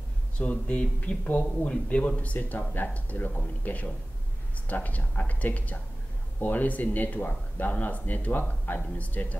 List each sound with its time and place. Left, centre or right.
0.4 s speech: left